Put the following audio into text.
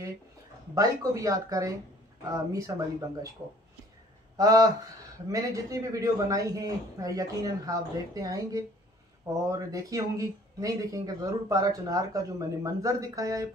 भाई को भी याद करें, मीसम अली बंगश को। मैंने जितनी भी वीडियो बनाई हैं यकीनन आप देखते आएंगे और देखी होंगी, नहीं देखेंगे ज़रूर पारा चिनार का जो मैंने मंज़र दिखाया है।